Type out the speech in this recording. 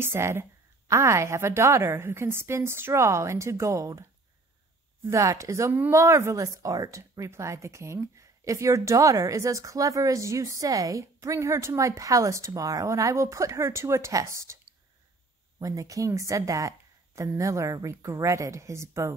He said, "I have a daughter who can spin straw into gold." "That is a marvelous art," replied the king. "If your daughter is as clever as you say, bring her to my palace tomorrow, and I will put her to a test." When the king said that, the miller regretted his boast.